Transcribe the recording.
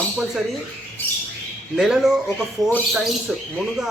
Compulsory నెలలో ఒక 4 times మునగ.